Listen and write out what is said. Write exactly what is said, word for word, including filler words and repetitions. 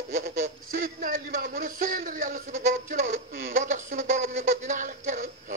Waxu ko. Seydina Limaamu ne soyandal Yàlla sunu borom ci loolu. Moo tax sunu borom ni ko dinaa la teral.